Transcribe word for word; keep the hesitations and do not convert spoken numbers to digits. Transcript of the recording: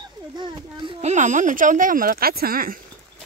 Mà món nó trông đây mà là cá sẵn à.